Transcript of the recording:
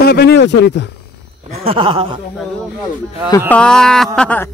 ¿Has venido, Chorito?